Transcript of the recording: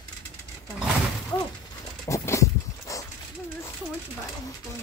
Oh! There's so much violence going.